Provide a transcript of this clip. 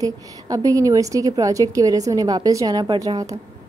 थे। अब भी यूनिवर्सिटी के प्रोजेक्ट की वजह से उन्हें वापस जाना पड़ रहा था।